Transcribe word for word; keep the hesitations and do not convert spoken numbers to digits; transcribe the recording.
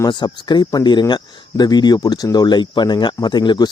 Subscribe பண்ணிடுங்க. இந்த video பிடிச்சிருந்தோ like பண்ணுங்கள், மற்றவங்களுக்கு.